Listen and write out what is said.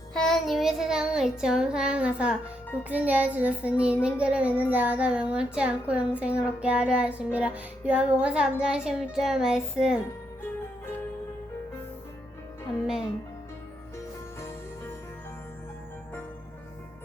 하나님이 세상을 이처럼 사랑하사 독생자를 주셨으니 이는 그를 믿는 자마다 멸망치 않고 영생을 얻게 하려 하심이라. 요한복음 3장 16절 말씀. 아멘.